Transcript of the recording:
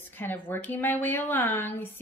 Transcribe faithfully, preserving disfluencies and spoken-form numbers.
Just kind of working my way along. You see